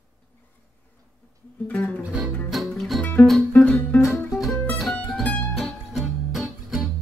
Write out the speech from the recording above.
(no speech)